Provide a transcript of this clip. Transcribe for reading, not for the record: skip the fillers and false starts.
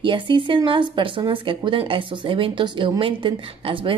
y así sean más personas que acudan a estos eventos y aumenten las ventas.